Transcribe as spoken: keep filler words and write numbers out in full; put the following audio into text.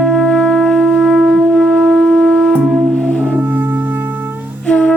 (no speech)